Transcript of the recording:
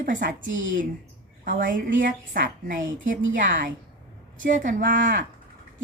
ภาษาจีน เอาไว้เรียกสัตว์ในเทพนิยาย เชื่อกันว่า